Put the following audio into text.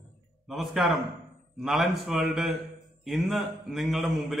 നമസ്കാരം, നളൻസ് വേൾഡ് ഇന്ന് നിങ്ങളുടെ മുമ്പിൽ.